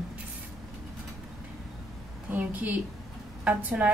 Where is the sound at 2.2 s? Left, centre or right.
Right.